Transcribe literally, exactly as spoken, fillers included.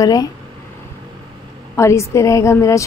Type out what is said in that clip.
है और इस पे रहेगा मेरा।